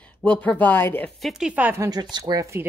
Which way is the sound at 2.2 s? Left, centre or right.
Right.